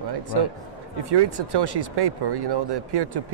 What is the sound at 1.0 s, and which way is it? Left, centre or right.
Speech, right.